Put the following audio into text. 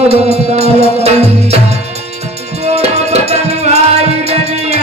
दोनों बदन भाई रनिया।